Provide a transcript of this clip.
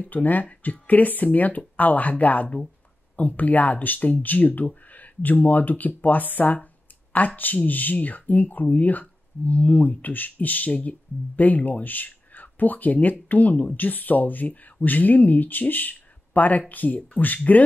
Né, de crescimento alargado, ampliado, estendido, de modo que possa atingir, incluir muitos e chegue bem longe. Porque Netuno dissolve os limites para que os